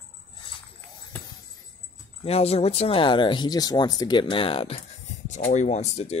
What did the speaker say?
Meowser, what's the matter? He just wants to get mad. That's all he wants to do.